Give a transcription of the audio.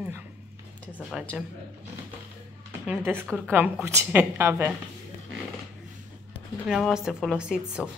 Ce să facem? Ne descurcăm cu ce avem. Dumneavoastră folosiți.